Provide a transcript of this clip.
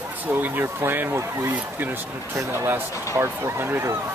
So in your plan, were you going to turn that last hard 400 or?